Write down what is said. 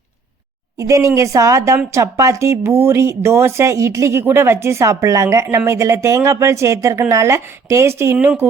இதை நீங்கள் சாதம், சப்பாத்தி, பூரி, தோசை, இட்லிக்கு கூட வச்சு சாப்பிட்லாங்க. நம்ம இதில் தேங்காய் பால் சேர்த்துருக்கனால டேஸ்ட் இன்னும்.